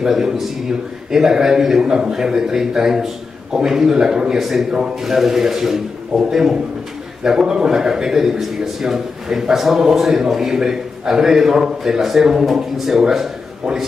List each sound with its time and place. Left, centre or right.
0.0 s a man's voice: centre